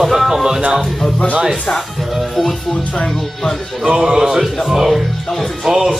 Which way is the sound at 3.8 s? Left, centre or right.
Right.